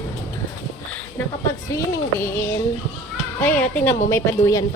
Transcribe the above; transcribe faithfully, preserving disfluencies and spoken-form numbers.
Nakapag-swimming din. Ay, ah, tingnan mo, may paduyan pa.